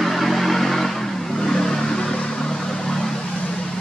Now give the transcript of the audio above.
(no speech)